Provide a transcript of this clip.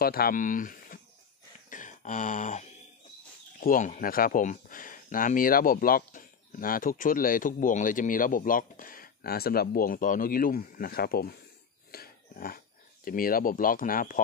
ก็ทำ ห่วงนะครับผม นะมีระบบล็อกนะทุกชุดเลยทุกบ่วงเลยจะมีระบบล็อกนะสำหรับบ่วงต่อนกอีลุ่มนะครับผม นะจะมีระบบล็อกนะพ